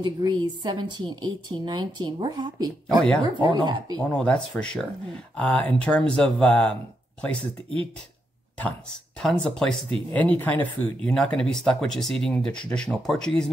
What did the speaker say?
Degrees, 17, 18, 19. We're happy. Oh, yeah. We're very happy. Oh, no, that's for sure. In terms of places to eat, tons, tons of places to eat. Any kind of food. You're not going to be stuck with just eating the traditional Portuguese.